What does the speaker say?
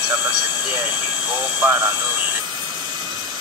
प्रसिद्ध आहे जी. वो प्हाड़ां तो।